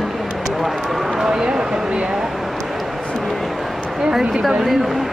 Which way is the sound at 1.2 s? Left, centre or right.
Centre.